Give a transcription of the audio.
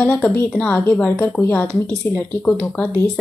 भला कभी इतना आगे बढ़कर कोई आदमी किसी लड़की को धोखा दे।